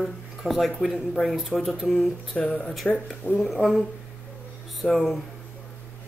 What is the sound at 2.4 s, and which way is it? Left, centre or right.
Speech, left.